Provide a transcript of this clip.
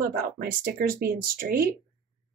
About my stickers being straight.